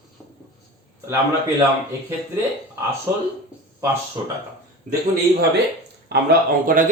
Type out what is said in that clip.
তাহলে আমরা পেলাম এক্ষেত্রে আসল 500 টাকা। দেখুন, এইভাবে আমরা অঙ্কটাকে।